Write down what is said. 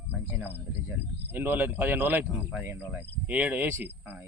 మంచిగానే ఉంది రిజల్ట్. ఎన్ని రోజులు అవుతుంది? 15 రోజులు అవుతుంది. 15 రోజులు అవుతుంది. ఏడు వేసి.